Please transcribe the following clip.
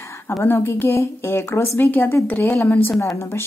അപ്പൊ നോക്കിക്കേ, A cross ബിക്കകത്ത് ഇത്രയും എലമെന്റ്സ് ഉണ്ടായിരുന്നു. പക്ഷെ